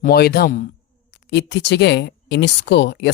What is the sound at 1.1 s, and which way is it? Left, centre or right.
Speech, left.